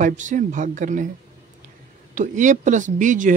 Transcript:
5 से भाग करने हैं। तो a plus B जो है।